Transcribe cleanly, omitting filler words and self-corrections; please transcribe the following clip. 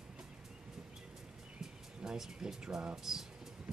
Nice big drops.